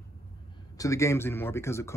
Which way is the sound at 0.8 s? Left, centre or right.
Centre.